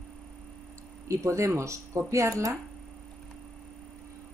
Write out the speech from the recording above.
Y podemos copiarla.